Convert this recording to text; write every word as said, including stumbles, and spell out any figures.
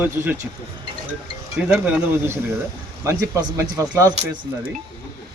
చూసి వచ్చారు శ్రీధర్, మీరు అందరూ చూసారు కదా. మంచి ఫస్ట్ మంచి first class place ఉంది అది.